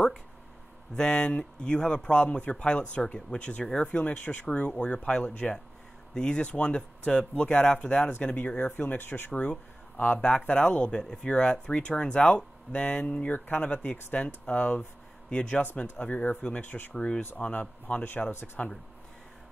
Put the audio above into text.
Then you have a problem with your pilot circuit, which is your air fuel mixture screw or your pilot jet. The easiest one to look at after that is going to be your air fuel mixture screw. Back that out a little bit. If you're at 3 turns out, then you're kind of at the extent of the adjustment of your air fuel mixture screws on a Honda Shadow 600.